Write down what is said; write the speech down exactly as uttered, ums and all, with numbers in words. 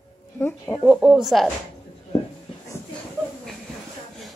Hmm? What, what was that?